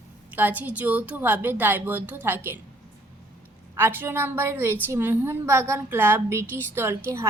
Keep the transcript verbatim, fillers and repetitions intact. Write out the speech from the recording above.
কাছে যৌথভাবে দায়বদ্ধ থাকেন। আঠেরো নম্বরে রয়েছে, মোহনবাগান ক্লাব ব্রিটিশ দলকে।